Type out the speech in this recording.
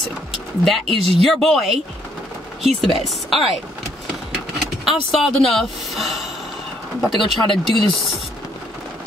That is your boy. He's the best. All right. I've stalled enough. I'm about to go try to do this.